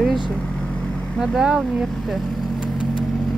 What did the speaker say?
Рыжий. Ма Дала некъа тӀе.